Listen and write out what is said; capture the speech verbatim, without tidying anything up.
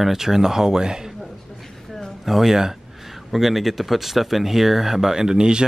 Furniture in the hallway. Oh yeah. We're gonna get to put stuff in here about Indonesia.